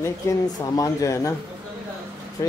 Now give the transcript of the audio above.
लेकिन सामान जो है ना।